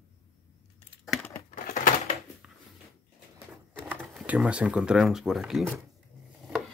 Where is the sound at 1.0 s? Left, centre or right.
Centre.